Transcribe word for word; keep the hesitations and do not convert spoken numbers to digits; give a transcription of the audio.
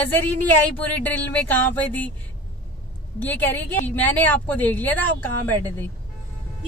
नजर ही नहीं आई पूरी ड्रिल में कहाँ पे थी। ये कह रही है कि मैंने आपको देख लिया था, आप कहाँ बैठे थे।